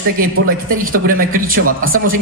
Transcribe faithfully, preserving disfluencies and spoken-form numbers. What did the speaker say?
Hashtagy, podle kterých to budeme klíčovat. A samozřejmě